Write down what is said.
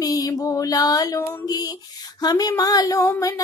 बुला लूंगी। हमें मालूम।